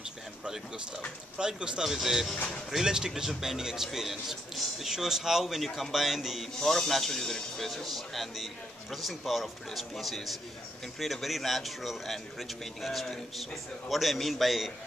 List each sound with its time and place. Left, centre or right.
1.4 s speech: centre
2.0 s a man's voice: centre
6.6 s a man's voice: centre